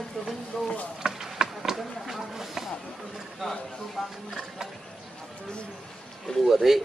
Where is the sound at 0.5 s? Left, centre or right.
Centre.